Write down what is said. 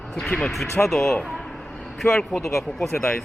특히 뭐 주차도 QR코드가 곳곳에 다.